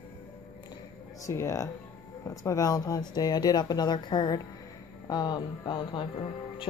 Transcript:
So yeah, that's my Valentine's Day. I did up another card, Valentine for